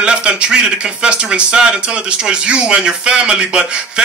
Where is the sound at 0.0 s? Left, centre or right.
Centre.